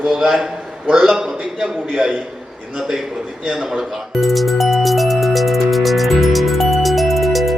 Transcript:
പോകാൻ ഉള്ള പ്രതിജ്ഞ കൂടിയായി ഇന്നത്തെ ഈ പ്രതിജ്ഞയെ നമ്മൾ കാണും.